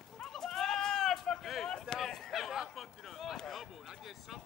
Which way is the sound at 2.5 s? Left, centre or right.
Centre.